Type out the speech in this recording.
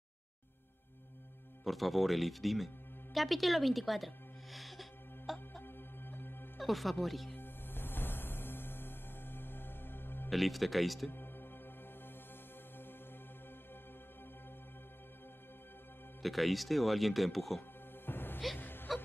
Por favor, Elif, dime. Capítulo 24. Por favor, hija. Elif, ¿te caíste? ¿Te caíste o alguien te empujó?